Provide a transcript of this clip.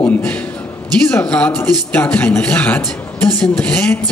Dieser Rad ist gar kein Rad, das sind Räder.